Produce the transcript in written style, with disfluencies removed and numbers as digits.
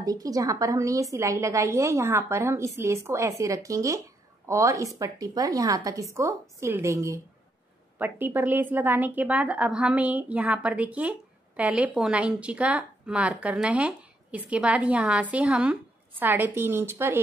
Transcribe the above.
देखिए जहाँ पर हमने ये सिलाई लगाई है यहाँ पर हम इस लेस को ऐसे रखेंगे और इस पट्टी पर यहाँ तक इसको सिल देंगे। पट्टी पर लेस लगाने के बाद अब हमें यहाँ पर देखिए पहले 0.75 इंची का मार्क करना है। इसके बाद यहाँ से हम 3.5 इंच पर।